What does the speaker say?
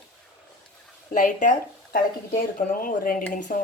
லைட்டாக கலக்கிக்கிட்டே இருக்கணும் ஒரு 2 நிமிஷம்.